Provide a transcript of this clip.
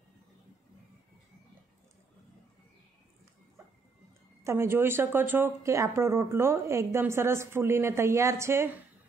તમે જોઈ શકો છો કે આપણો રોટલો એકદમ સરસ ફૂલીને તૈયાર છે.